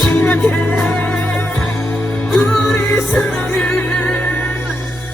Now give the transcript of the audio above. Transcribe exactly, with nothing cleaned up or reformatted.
시작해 우리 사랑을.